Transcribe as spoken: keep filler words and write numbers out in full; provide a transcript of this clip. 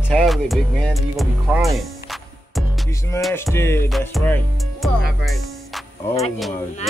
Tablet, big man. You gonna be crying. He smashed it. That's right. Whoa. All right. Oh my